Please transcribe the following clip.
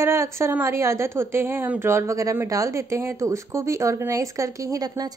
अक्सर हमारी आदत होते हैं, हम ड्रॉर वगैरह में डाल देते हैं, तो उसको भी ऑर्गेनाइज करके ही रखना।